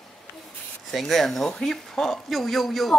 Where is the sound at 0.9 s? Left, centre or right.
Centre.